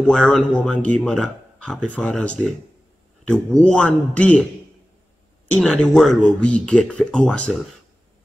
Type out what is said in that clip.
Boy run home and give mother happy Father's Day. The one day in the world where we get for ourselves.